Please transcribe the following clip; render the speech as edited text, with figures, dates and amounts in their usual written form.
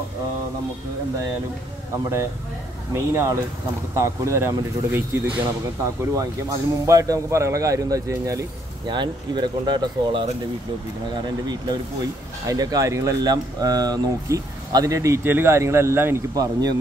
നമുക്ക് എന്തായാലും നമ്മുടെ മെയിൻ ആള് നമുക്ക് താക്കോല് തരാൻ വേണ്ടിയിട്ട് ഇവിടെ വെയിറ്റ് ചെയ്ത് നിൽക്കുകയാണ്. നമുക്ക് താക്കോല് വാങ്ങിക്കാം. അതിന് മുമ്പായിട്ട് നമുക്ക് പറയാനുള്ള കാര്യം എന്താ വെച്ച് കഴിഞ്ഞാൽ, ഞാൻ ഇവരെ കൊണ്ടാട്ടോ സോളാർ എൻ്റെ വീട്ടിൽ ഒപ്പിക്കണം. കാരണം എൻ്റെ വീട്ടിലവർ പോയി അതിൻ്റെ കാര്യങ്ങളെല്ലാം നോക്കി അതിൻ്റെ ഡീറ്റെയിൽ കാര്യങ്ങളെല്ലാം എനിക്ക് പറഞ്ഞു തന്നു.